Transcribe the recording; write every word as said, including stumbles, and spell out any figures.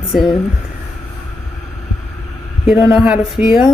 Soon. You don't know how to feel?